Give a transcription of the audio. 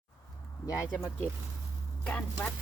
ยายจะมาเก็บก้านฟัก